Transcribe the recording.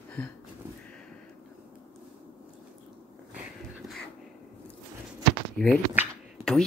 You ready? Go eat.